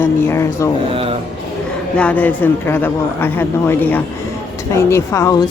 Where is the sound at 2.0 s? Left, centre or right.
Centre.